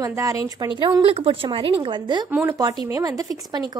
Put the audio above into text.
வந்து அரேஞ்ச் பண்ணிக்கிறேன். உங்களுக்கு பிடிச்ச மாதிரி நீங்கள் வந்து 3 பாட்டையுமே வந்து ஃபிக்ஸ் பண்ணிக்கோங்க.